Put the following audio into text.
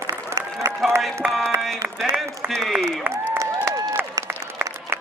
Your Torrey Pines dance team.